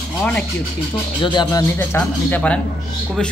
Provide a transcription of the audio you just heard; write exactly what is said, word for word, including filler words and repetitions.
অনেক কিউট কিন্তু, যদি আপনারা নিতে চান নিতে পারেন, খুবই।